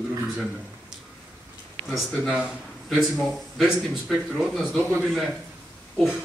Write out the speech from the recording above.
Drugim zemljama. Da ste na, recimo, desnim spektru od nas dogodine, uf.